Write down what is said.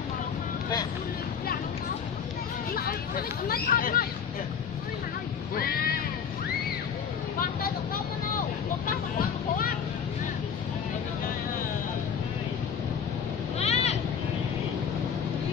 បងទៅទៅមកនៅមកដោះមកគ្រាប់។